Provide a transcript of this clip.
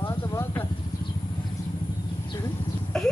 Bota, bota.